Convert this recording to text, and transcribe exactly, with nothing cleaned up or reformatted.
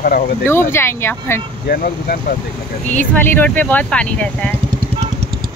डूब जाएंगे अपन। दुकान पास देखना। इस वाली रोड पे बहुत पानी रहता है।